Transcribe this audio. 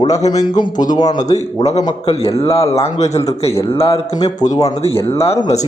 உலகமெங்கும் பொதுவானது, உலக மக்கள் எல்லா லாங்குவேஜில் இருக்க எல்லாருக்குமே பொதுவானது, எல்லாரும் ரசி.